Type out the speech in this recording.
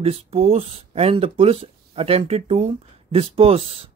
Dispose and the police attempted to disperse.